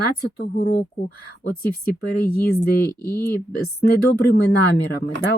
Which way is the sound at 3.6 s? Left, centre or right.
Left.